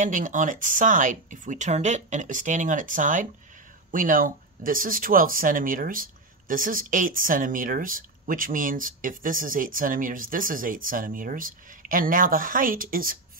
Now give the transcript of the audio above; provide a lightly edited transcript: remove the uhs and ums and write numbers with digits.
Standing on its side, if we turned it and it was standing on its side, we know this is 12 centimeters, this is 8 centimeters, which means if this is 8 centimeters, this is 8 centimeters, and now the height is